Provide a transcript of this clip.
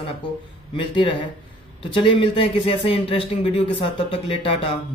आपको मिलती रहे। तो चलिए मिलते हैं किसी ऐसे इंटरेस्टिंग वीडियो के साथ, तब तक ले टाटा।